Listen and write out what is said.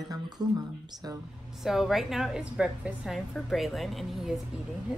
I'm a cool mom, so. So right now it's breakfast time for Braylon, and he is eating his